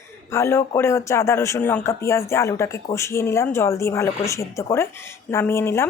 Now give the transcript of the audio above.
ভালো করে হচ্ছে আদা রসুন লঙ্কা পেঁয়াজ দিয়ে আলুটাকে কষিয়ে নিলাম, জল দিয়ে ভালো করে সেদ্ধ করে নামিয়ে নিলাম।